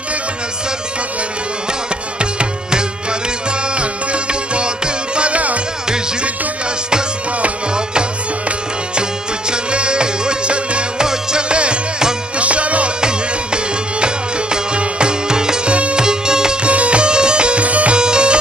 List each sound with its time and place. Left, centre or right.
2.1 s music: right
5.3 s music: right
9.5 s music: right
11.0 s music: right
12.4 s music: right
13.0 s music: right
15.7 s music: right
16.0 s music: right
16.6 s music: right
17.0 s music: right
17.6 s music: right
17.9 s music: right